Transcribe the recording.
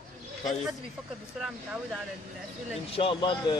طيب. حد بيفكر بسرعة، متعود على الأسئلة دي. ان شاء الله.